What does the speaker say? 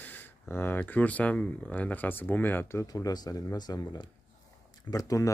Ko'rsam anaqasi bo'lmayapti, xullas nima desam bo'ladi. 1 tonna.